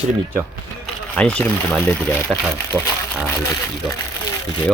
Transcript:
시름 있죠? 안 시름 좀 알려드려요. 딱 가갖고. 아, 이게요.